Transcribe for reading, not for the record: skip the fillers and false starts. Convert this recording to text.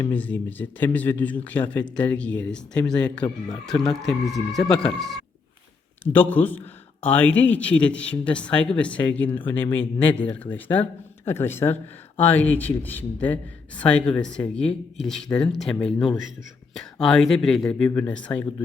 Temizliğimizi, temiz ve düzgün kıyafetler giyeriz, temiz ayakkabılar, tırnak temizliğimize bakarız. 9. Aile içi iletişimde saygı ve sevginin önemi nedir arkadaşlar? Arkadaşlar, aile içi iletişimde saygı ve sevgi ilişkilerin temelini oluşturur. Aile bireyleri birbirine saygı